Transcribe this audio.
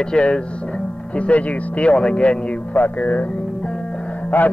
Bitches. She says you stealing again, you fucker. I